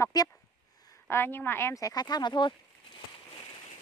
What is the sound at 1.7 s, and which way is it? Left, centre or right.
Speech, left.